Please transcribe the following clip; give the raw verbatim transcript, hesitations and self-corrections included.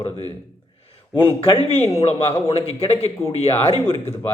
உன் கல்வியின் மூலமாக உனக்கு கிடைக்கக்கூடிய அறிவு இருக்குது பாரு.